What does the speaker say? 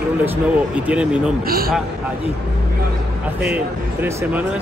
Rolex nuevo y tiene mi nombre. Está allí. Hace 3 semanas.